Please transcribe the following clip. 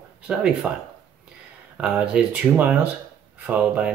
So that'll be fun. Today's 2 miles, followed by